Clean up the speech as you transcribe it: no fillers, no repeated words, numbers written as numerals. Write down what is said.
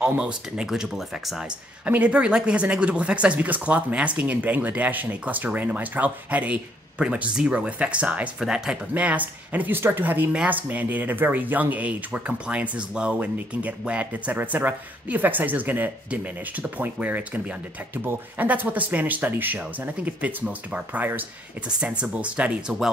Almost negligible effect size. I mean, it very likely has a negligible effect size because cloth masking in Bangladesh in a cluster randomized trial had a pretty much zero effect size for that type of mask. And if you start to have a mask mandate at a very young age where compliance is low and it can get wet, et cetera, et cetera, the effect size is going to diminish to the point where it's going to be undetectable. And that's what the Spanish study shows. And I think it fits most of our priors. It's a sensible study. It's a